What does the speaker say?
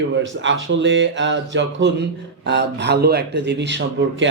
আসলে যখন ভালো একটা জিনিস সম্পর্কে।